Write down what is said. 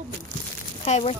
Okay, we're